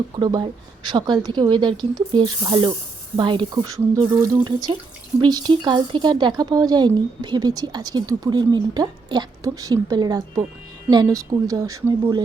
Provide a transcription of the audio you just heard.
শুক্রবার সকাল থেকে ওয়েদার কিন্তু বেশ ভালো, বাইরে খুব সুন্দর রোদ উঠেছে। বৃষ্টির কাল থেকে আর দেখা পাওয়া যায়নি। ভেবেছি আজকে দুপুরের মেনুটা একদম সিম্পল রাখবো। ন্যানো স্কুল যাওয়ার সময় বলে।